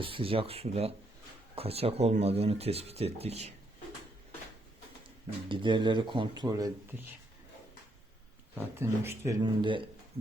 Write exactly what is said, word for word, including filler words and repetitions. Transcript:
Sıcak suda kaçak olmadığını tespit ettik. Giderleri kontrol ettik. Zaten müşterinin de.